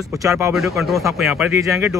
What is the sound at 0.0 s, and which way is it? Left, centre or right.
Speech, centre.